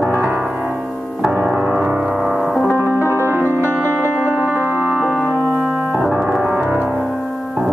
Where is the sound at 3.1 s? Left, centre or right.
Right.